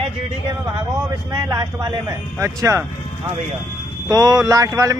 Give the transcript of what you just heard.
GD के में भागो अब इसमें लास्ट वाले में। अच्छा। हाँ भैया। तो लास्ट वाले में।